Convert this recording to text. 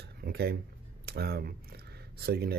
Okay, so you know.